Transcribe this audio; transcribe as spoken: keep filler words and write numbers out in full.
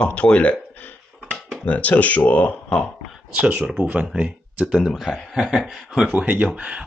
哦，toilet，那厕所，哦，厕所的部分，哎，这灯怎么开？会不会用？